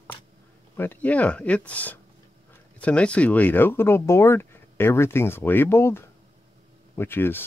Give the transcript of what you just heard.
But yeah, it's a nicely laid out little board. Everything's labeled, which is